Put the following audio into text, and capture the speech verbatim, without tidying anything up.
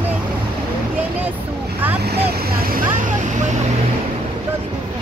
Tiene su arte plasmado y bueno, yo dibujo.